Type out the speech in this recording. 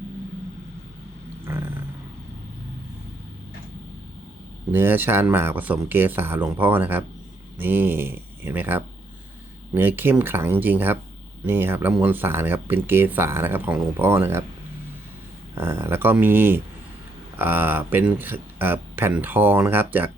เนื้อชานหมากผสมเกสาหลวงพ่อนะครับ นี่เห็นไหมครับ เนื้อเข้มขลังจริงครับ นี่ครับแล้วมวลสารนะครับ เป็นเกสานะครับของหลวงพ่อนะครับ แล้วก็มี เป็น แผ่นทองนะครับจาก